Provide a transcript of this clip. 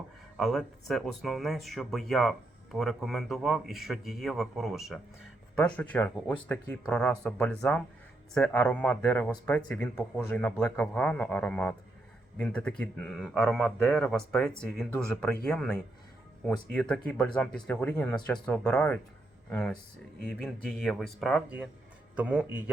Але це основне, що би я порекомендував і що дієве, хороше. В першу чергу, ось такий Proraso бальзам. Це аромат дерево спецій, він похожий на Black Afgano аромат. Він де такий аромат дерева, спецій, він дуже приємний. Ось, і такий бальзам після гоління в нас часто обирають. Ось, і він дієвий справді. Тому і я.